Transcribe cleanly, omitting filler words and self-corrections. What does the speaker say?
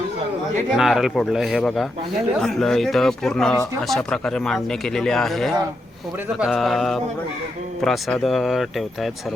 नारळ फोडलं. हे बघा, आपलं इथं पूर्ण अशा प्रकारे मांडणी केलेली आहे. आता प्रसाद ठेवतायत सर्व.